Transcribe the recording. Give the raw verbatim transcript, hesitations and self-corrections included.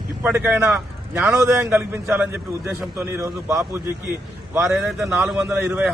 ఇప్పటికైనా జ్ఞానోదయం కల్పించాలని చెప్పి ఉద్దేశంతో ఈ రోజు బాపూజీకి వారు ఏదైతే నాలుగు వందల ఇరవై.